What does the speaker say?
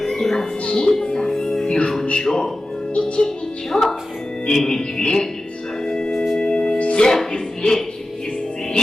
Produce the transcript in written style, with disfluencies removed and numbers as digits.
И волчица, И жучок, и червячок, и медведица. Всех излечит, исцелит.